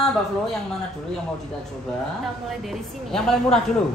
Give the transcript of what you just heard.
Mbak Flo, yang mana dulu yang mau kita coba? Kita mulai dari sini. Yang paling murah dulu.